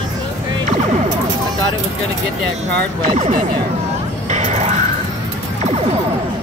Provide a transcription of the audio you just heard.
I thought it was going to get that card wedged in there.